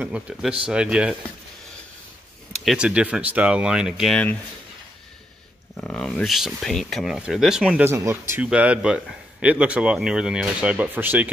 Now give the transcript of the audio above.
Haven't looked at this side yet. It's a different style line again. There's just some paint coming off there. This one doesn't look too bad, but it looks a lot newer than the other side. But for sake